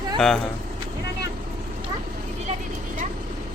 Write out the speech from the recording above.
हा हा.